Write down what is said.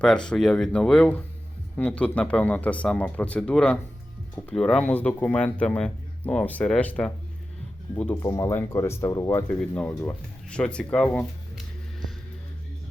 Першу я відновив. Ну, тут, напевно, та сама процедура. Куплю раму з документами. Ну, а все решта буду помаленьку реставрувати, відновлювати. Що цікаво,